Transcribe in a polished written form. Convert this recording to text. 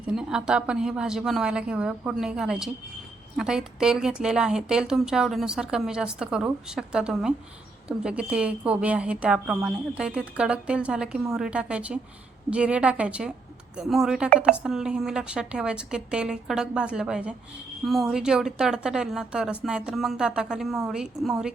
आता आपण ही भाजी बनवायला घेऊया, फोडणी घालायची. आता इथे तेल घेतलेलं आहे. तेल तुमच्या आवडीनुसार कमी जास्त करू शकता तुम्ही, तुमच्या किती कोबी आहे त्याप्रमाणे. आता इथे कडक तेल झालं की मोहरी टाकायची, जिरे टाकायचे. मोहरी टाकत असताना नेहमी लक्षात ठेवायचं की तेल हे कडक भाजलं पाहिजे. मोहरी जेवढी तडतडेल ना तरच, नाहीतर मग दाताखाली मोहरी.